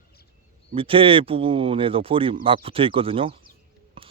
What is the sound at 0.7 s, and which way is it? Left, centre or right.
Speech, right.